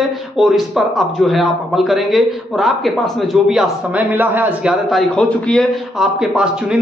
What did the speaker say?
और इस पर अब जो है आप अमल करेंगे। और आपके पास में जो भी आज समय मिला है, आज 11 तारीख हो चुकी है, आपके पास चुनिंदा।